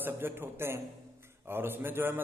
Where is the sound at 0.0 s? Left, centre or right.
Right.